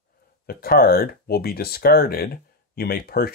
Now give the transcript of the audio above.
The card will be discarded. You may purchase.